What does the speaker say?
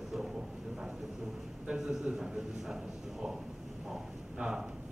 时候，或者是5%，甚至是3%的时候，哦，那。